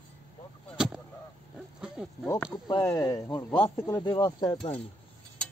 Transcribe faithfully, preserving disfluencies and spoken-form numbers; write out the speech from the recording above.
मुक पे हुन वास कोले बेवास है पन।